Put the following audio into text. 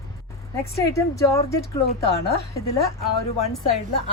Next item georgette cloth ആണ്. ഇതിൽ ആ ഒരു വൺ സൈഡിൽ